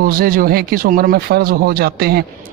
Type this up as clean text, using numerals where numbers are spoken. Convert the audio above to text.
रोज़े जो है किस उम्र में फ़र्ज़ हो जाते हैं?